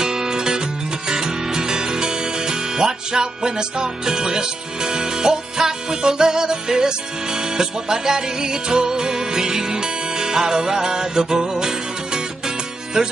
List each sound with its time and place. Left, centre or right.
0.0 s music: right